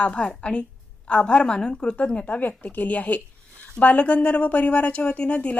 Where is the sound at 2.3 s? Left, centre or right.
Left.